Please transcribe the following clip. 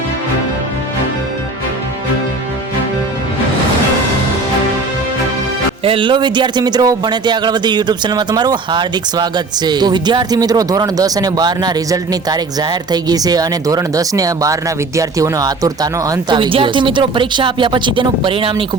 Hello વિદ્યાર્થી મિત્રો, ભણે તે આગળ વધી યુટ્યુબ ચેનલમાં તમારું હાર્દિક સ્વાગત છે. તો વિદ્યાર્થી મિત્રો, ધોરણ 10 અને 12ના રિઝલ્ટની તારીખ જાહેર થઈ ગઈ છે અને ધોરણ 10 ને 12ના વિદ્યાર્થીઓનો આતુરતાનો અંત આવી ગયો. વિદ્યાર્થી મિત્રો, પરીક્ષા આપ્યા પછી તેનું પરિણામની ખૂબ